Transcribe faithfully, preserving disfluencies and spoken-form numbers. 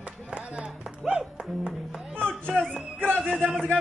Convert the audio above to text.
Muchas gracias, damas y caballeros.